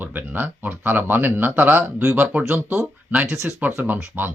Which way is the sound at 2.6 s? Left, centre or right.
Right.